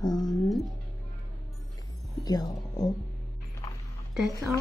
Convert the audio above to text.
朋友。 That's all.